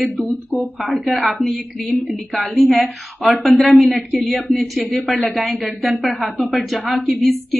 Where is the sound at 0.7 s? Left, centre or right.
Right.